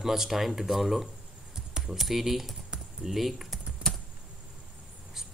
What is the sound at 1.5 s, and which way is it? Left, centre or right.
Keys jangling, right.